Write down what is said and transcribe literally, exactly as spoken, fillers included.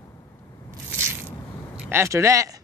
After that,